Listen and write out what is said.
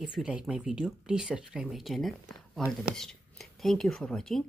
If you like my video, please subscribe my channel. All the best. Thank you for watching.